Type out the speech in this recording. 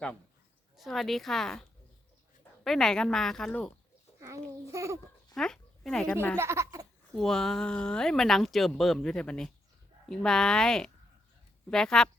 สวัสดีค่ะ ไปไหนกันมาคะลูก ฮะ ไปไหนกันมา ว้ายมานั่งเจิมเบิ่มอยู่แถวนี้ ยิงไบ ยิงไบครับ